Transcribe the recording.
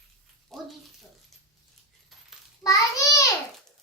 어디 있어? 많이!